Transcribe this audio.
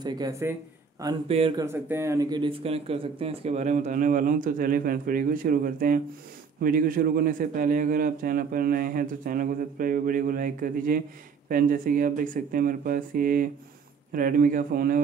से कैसे अनपेयर कर सकते हैं, यानी कि डिस्कनेक्ट कर सकते हैं, इसके बारे में बताने वाला हूं। तो चलिए फ्रेंड्स, वीडियो को शुरू करते हैं। वीडियो को शुरू करने से पहले अगर आप चैनल पर नए हैं तो चैनल को सब्सक्राइब, वीडियो को लाइक कर दीजिए। फ्रेंड्स, जैसे कि आप देख सकते हैं मेरे पास ये रेडमी का फ़ोन है।